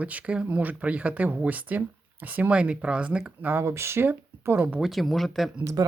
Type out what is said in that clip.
Можуть приїхати гості, сімейний праздник, а взагалі по роботі можете збирати.